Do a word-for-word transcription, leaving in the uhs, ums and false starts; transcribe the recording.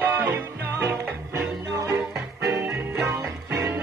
You know, you know, don't you